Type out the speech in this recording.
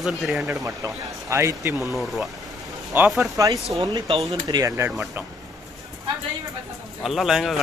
1300 மட்டும், 1300 ரூபா. Offer price only 1300 மட்டும். எல்லாம் லெஹங்கா.